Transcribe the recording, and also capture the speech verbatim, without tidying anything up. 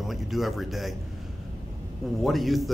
What you do every day. What do you think?